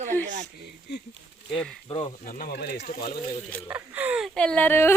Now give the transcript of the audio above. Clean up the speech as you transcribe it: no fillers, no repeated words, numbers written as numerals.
ಏ ಬ್ರೋ, ನನ್ನ ಮೊಬೈಲ್ ಎಷ್ಟು ಕಾಲ್ ಬಂದ್ರೆ ಗೊತ್ತಿಲ್ಲ ಬ್ರೋ. ಎಲ್ಲರೂ.